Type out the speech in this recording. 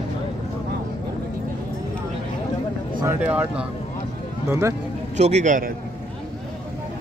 8.5 लाख। दोंदा चौकी का है।